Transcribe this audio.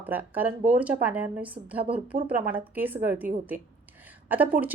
वापरा, कारण बोरच्या पाण्याने सुद्धा भरपूर प्रमाणात केस गळती होते. आता पुढची.